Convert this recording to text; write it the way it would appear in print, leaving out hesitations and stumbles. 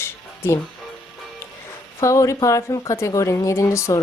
Diyeyim. Favori parfüm kategorin 7. soru.